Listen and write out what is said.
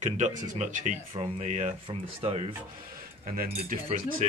Conducts as much heat from the stove, and then the difference